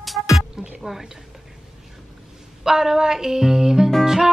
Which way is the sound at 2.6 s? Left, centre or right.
Centre.